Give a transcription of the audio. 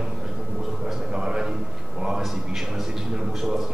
řeknu v uvozovkách jsme kamarádi, voláme si, píšeme si, když měl boxovat s